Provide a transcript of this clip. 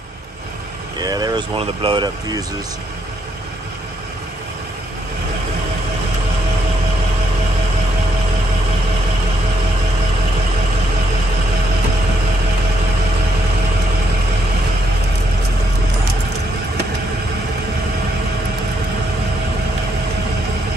Yeah, there was one of the blowed up fuses.